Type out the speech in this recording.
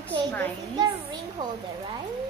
Okay, this is the ring holder, right?